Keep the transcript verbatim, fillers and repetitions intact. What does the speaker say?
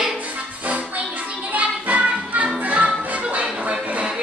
When you're singing, everybody hums along. When you're working.